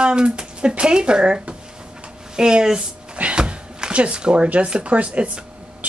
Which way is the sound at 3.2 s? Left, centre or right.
Right.